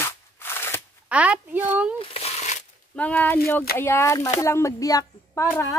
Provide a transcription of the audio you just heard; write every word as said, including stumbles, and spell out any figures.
At yung mga nyog, ayan, silang magbiyak para